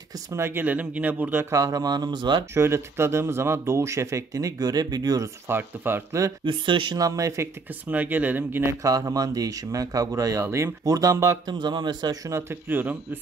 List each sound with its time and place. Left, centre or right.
0.3 s speech: right
1.4 s speech: right
2.5 s speech: right
5.2 s speech: right
6.4 s speech: right
7.0 s speech: right
7.9 s speech: right
8.8 s speech: right
11.4 s speech: right
12.3 s speech: right